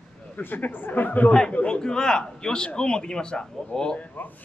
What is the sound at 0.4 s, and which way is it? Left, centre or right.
Speech, left.